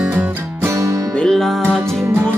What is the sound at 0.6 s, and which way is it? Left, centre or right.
Music, right.